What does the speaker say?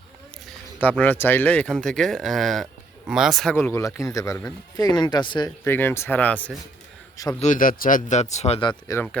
তো আপনারা চাইলে এখান থেকে মা ছাগলগুলা কিনতে পারবেন। প্রেগনেন্ট আছে, প্রেগনেন্ট ছাড়া আছে, সব 2 দাঁত, 4 দাঁত, 6 দাঁত এরকম।